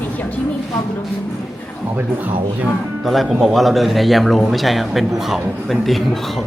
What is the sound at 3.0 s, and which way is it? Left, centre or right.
A man's voice, centre.